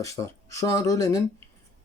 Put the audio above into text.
Arkadaşlar, şu an rölenin